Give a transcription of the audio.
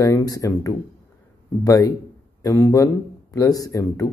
Times M2 by M1 plus M2.